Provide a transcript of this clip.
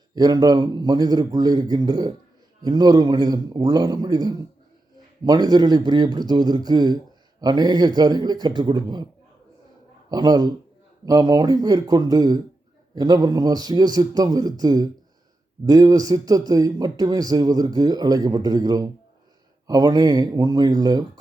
ஏனென்றால் மனிதருக்குள்ளே இருக்கின்ற இன்னொரு மனிதன், உள்ளான மனிதன், மனிதர்களை பிரியப்படுத்துவதற்கு அநேக காரியங்களை கற்றுக் கொடுப்பான். ஆனால் நாம் அவனை மேற்கொண்டு என்ன பண்ணணுமா? சுய சித்தம் வெறுத்து தேவ சித்தத்தை மட்டுமே செய்வதற்கு அழைக்கப்பட்டிருக்கிறோம். அவனே உண்மையுள்ள.